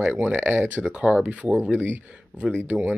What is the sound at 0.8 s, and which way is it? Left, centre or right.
Speech, right.